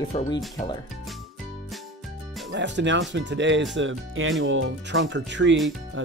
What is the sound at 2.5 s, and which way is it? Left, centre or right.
Speech, right.